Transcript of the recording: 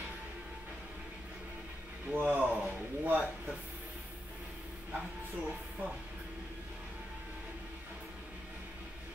Whoa, what the actual fuck?